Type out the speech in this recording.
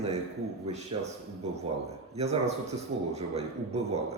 Яку весь час убивали. Я зараз оце слово вживаю, убивали.